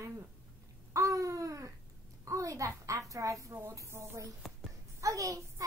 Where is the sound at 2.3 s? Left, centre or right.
Right.